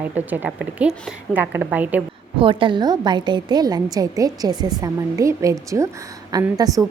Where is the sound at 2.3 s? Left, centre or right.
Right.